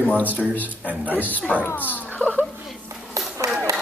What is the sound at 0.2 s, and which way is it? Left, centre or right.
A man's voice, left.